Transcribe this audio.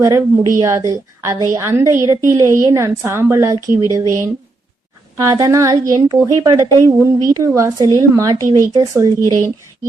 வர முடியாது. அதை அந்த இடத்திலேயே நான் சாம்பலாக்கி விடுவேன். அதனால் என் புகைப்படத்தை உன் வீட்டு வாசலில் மாட்டி வைக்க சொல்கிறேன்.